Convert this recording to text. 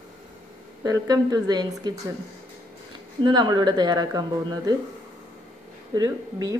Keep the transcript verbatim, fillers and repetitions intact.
Welcome to Zain's Kitchen. ഇന്ന് നമ്മളിവിടെ തയ്യാറാക്കാൻ പോകുന്നത് ഒരു ബീഫ്.